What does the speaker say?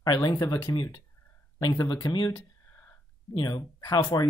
All right, length of a commute. Length of a commute, you know, how far